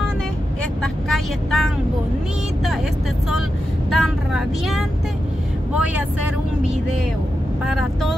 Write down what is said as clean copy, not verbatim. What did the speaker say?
Estas calles tan bonitas, este sol tan radiante. Voy a hacer un video para todos.